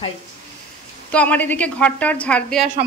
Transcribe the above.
তো আমার এদিকে ঘরটার ঝাড় দেওয়া।